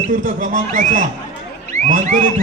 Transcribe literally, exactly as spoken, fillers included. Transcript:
चतुर्थ क्रमांकाचा मानकरी.